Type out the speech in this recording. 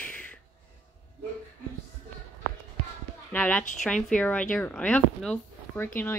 Now that's train fear right there. I have no freaking idea.